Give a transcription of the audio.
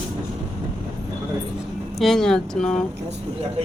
ఏం చేస్తున్నావు?